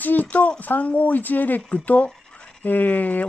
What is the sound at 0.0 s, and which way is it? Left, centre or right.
Speech, left.